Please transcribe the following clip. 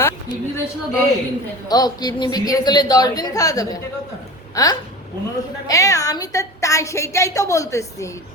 Kidney বেচলে 10 দিন খাইতে হবে। ও, কিডনি বিক্রি করলে 10 দিন খাওয়া যাবে? হ্যাঁ। 1500 টাকা। আমি তো তাই সেইটাই তো বলতেছি।